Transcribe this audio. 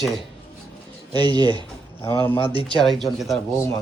এই যে আমার মা দিচ্ছে আরেকজনকে, তার বৌমা।